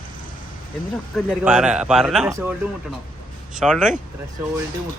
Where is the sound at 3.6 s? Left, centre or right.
Centre.